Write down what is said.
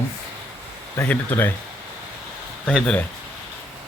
จะเห็นตัวใด จะเห็นตัวใด